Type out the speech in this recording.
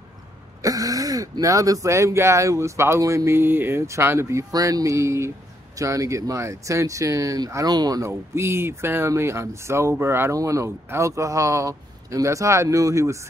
Now the same guy was following me and trying to befriend me, trying to get my attention. I don't want no weed, family. I'm sober. I don't want no alcohol. And that's how I knew he was.